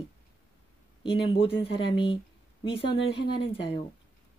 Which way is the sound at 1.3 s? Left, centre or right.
Left.